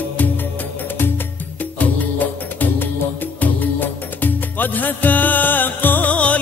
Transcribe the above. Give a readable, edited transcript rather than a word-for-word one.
الله الله الله. قد هفا.